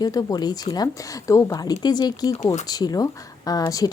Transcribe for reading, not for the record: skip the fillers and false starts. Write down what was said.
তো বলেইছিলাম। তো ও বাড়িতে যে কী করছিল সেটা।